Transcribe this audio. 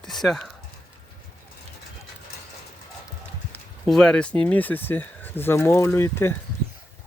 У вересні місяці замовлюйте.